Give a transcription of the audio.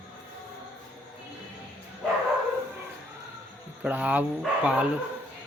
ఇక్కడ ఆవు పాలు.